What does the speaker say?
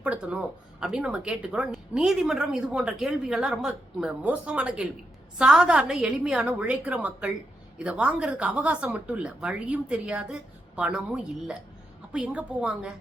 உட்படுத்தணும் அப்படின்னு நம்ம கேட்டுக்கிறோம். நீதிமன்றம் இது போன்ற கேள்விகள்லாம் ரொம்ப மோசமான கேள்வி. சாதாரண எளிமையான உழைக்கிற மக்கள் இதை வாங்குறதுக்கு அவகாசம் மட்டும் இல்ல, வழியும் தெரியாது, பணமும் இல்ல. அப்ப எங்க போவாங்க?